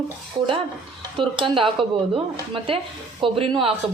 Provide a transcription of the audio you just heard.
ಕೂಡ ತುರ್ಕೊಂಡು ಹಾಕೋಬೋದು, ಮತ್ತು ಕೊಬ್ಬರಿನೂ ಹಾಕೋಬೋದು.